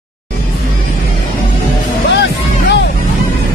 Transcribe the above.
Boss, go!